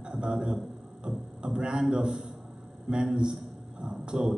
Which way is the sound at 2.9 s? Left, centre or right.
Right.